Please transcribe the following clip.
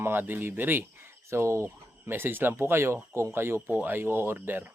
Mga delivery. So, message lang po kayo kung kayo po ay o-order.